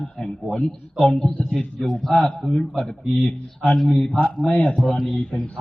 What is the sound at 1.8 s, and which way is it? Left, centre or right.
A man's voice, centre.